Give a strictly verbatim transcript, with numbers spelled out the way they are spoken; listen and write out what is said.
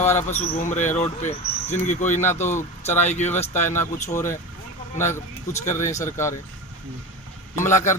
आवारा पशु घूम रहे हैं रोड पे, जिनकी कोई ना तो चराई की व्यवस्था है, ना कुछ और है, ना कुछ कर रही है सरकारें। हमला कर।